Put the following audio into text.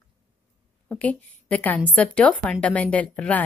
Okay, the concept of fundamental